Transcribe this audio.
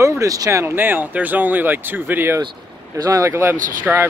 Over this channel now, there's only like 2 videos. There's only like 11 subscribers.